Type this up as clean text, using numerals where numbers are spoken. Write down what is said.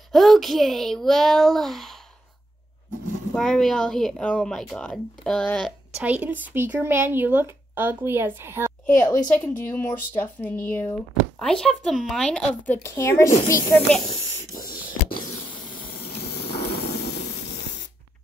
Okay, well, why are we all here? Oh my god. Titan Speaker Man, you look ugly as hell. Hey, at least I can do more stuff than you. I have the mind of the camera speaker man.